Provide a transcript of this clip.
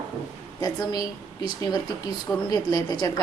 त्याचं मी किसणीवरती किस करून घेतलं आहे. त्याच्यात.